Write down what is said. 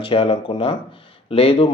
చేయాలనుకున్నా, లేదు.